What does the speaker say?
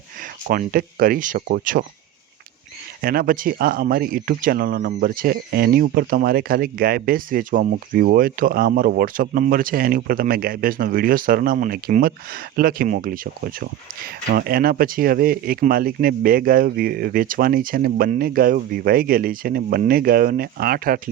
Contact કરી શકો છો. એના પછી આ અમારી યુટ્યુબ ચેનલનો નંબર છે. એની ઉપર તમારે ખાલી ગાય ભેંસ વેચવા મૂકવી હોય તો આ અમારો વોટ્સઅપ નંબર છે. એની ઉપર તમે ગાય ભેંસનો વિડીયો, સરનામું અને કિંમત લખી મોકલી શકો છો. એના પછી હવે એક માલિકને બે ગાયો વેચવાની છે અને બંને ગાયો વિવાઈ ગયેલી છે અને બંને ગાયોને 8 8.